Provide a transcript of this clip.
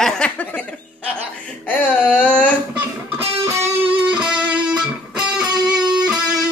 Ayo.